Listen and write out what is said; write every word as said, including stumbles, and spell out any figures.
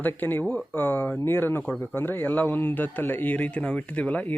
ಅದಕ್ಕೆ ನೀವು ನೀರನ್ನು ಕೊಡಬೇಕು. ಅಂದರೆ ಎಲ್ಲ ಒಂದತ್ತಲ್ಲೇ ಈ ರೀತಿ ನಾವು ಇಟ್ಟಿದ್ದೀವಲ್ಲ, ಈ.